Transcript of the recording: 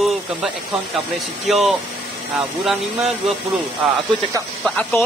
Kembang aircon tak boleh sejuk. Bulan 5 20. Aku cakap aku.